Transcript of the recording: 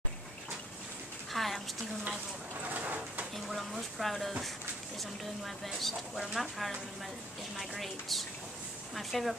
Hi, I'm Stephen Leibel, and what I'm most proud of is I'm doing my best. What I'm not proud of is my grades. My favorite